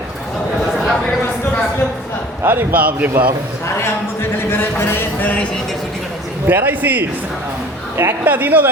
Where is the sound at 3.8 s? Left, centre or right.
Left.